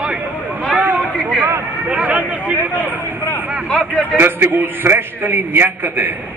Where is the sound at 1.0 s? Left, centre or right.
Centre.